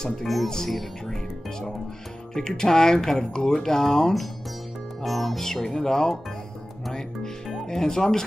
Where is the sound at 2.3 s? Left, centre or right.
Left.